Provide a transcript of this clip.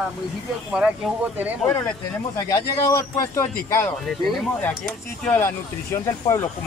Municipio de Cumaral, ¿qué jugo tenemos? Bueno, le tenemos aquí, ha llegado al puesto indicado, le tenemos aquí el sitio de la nutrición del pueblo.